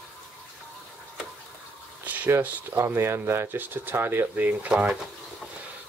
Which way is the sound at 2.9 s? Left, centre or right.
Right.